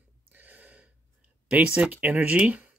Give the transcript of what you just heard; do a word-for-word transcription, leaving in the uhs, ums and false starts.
Basic Energy.